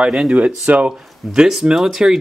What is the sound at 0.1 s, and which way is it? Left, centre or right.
Speech, centre.